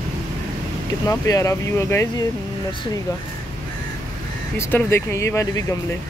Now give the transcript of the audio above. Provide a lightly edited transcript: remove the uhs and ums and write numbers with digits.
कितना प्यारा व्यू है गाइस ये नर्सरी का। इस तरफ देखें ये वाले भी गमले।